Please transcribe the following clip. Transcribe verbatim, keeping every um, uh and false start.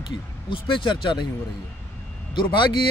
की, उस पर चर्चा नहीं हो रही है। दुर्भाग्य।